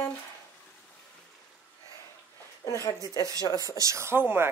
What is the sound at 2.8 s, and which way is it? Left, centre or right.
Speech, left.